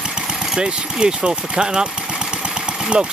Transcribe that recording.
But it's useful for cutting up log